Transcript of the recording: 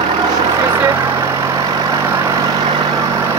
Şifresi.